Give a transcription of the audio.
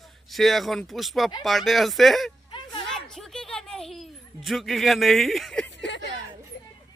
সে এখন পুষ্পা পাটে আছে। ঝুঁকেগা নেই। ঝুঁকেগা নেই।